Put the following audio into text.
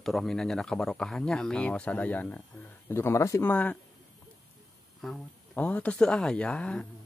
Silaturahmina nyandak kabarokahannya kanggo sadayana. Nuju kamana sih, Emak? Maut. Oh, tos teu aya.